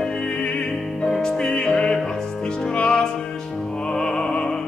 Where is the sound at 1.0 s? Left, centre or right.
Centre.